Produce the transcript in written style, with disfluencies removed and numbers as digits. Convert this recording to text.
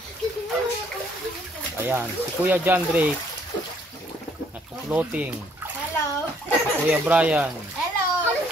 Ayan, si Kuya John Drake. Nagpo-floating. Hello. Si Kuya Brian. Hello.